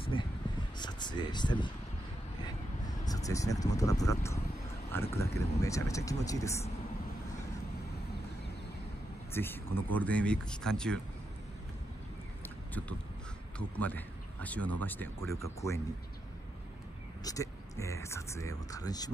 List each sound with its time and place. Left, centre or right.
0.0 s a sound: centre
3.1 s speech: centre
9.3 s speech: centre
13.6 s speech: centre
17.2 s speech: centre